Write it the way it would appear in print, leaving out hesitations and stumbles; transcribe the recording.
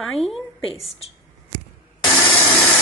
Fine paste.